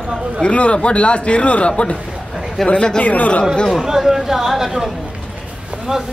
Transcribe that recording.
200 ரூபா போட்டு, லாஸ்ட் 200 ரூபா போட்டு. 200 ரூபா.